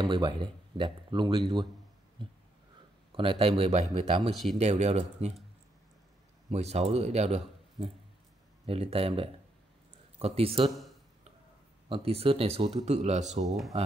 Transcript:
17 đấy, đẹp lung linh luôn. Con này tay 17, 18, 19 đều đeo được nhé. 16 rưỡi đeo được. Đeo lên tay em đấy. Con Tissot. Con Tissot này số thứ tự là số.